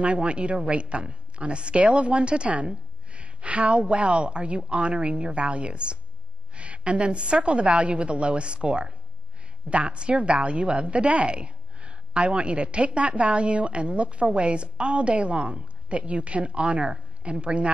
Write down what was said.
I want you to rate them on a scale of 1 to 10. How well are you honoring your values? And then circle the value with the lowest score. That's your value of the day. I want you to take that value and look for ways all day long that you can honor and bring that.